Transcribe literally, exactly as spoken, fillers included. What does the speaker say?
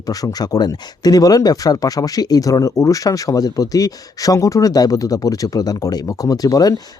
প্রশংসা করেন। তিনি বলেন, ব্যবসার পাশাপাশি এই ধরনের অনুষ্ঠান সমাজের প্রতি সংগঠনের দায়বদ্ধতা পরিচয় প্রদান করে। মুখ্যমন্ত্রী বলেন।